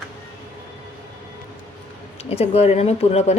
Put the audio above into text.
याचा गर आहे ना मी पूर्णपणे.